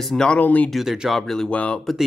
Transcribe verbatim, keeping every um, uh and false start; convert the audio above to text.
Not only do their job really well, but they